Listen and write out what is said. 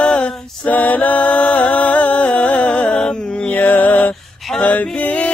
Salam ya Habib.